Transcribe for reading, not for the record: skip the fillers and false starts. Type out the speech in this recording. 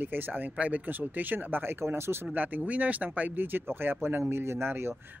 Kayo sa aming private consultation. Baka ikaw ng susunod nating winners ng 5-digit o kaya po ng milyonaryo.